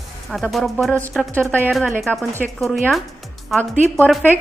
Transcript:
आता बरोबर स्ट्रक्चर तयार झाले का आपण चेक करूया. अगदी परफेक्ट.